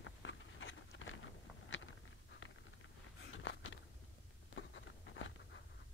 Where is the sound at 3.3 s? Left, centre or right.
Left.